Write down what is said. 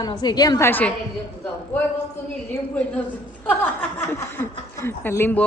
છે, કેમ થશે? કોઈ વસ્તુની લીંબુ નથી. લીંબુ.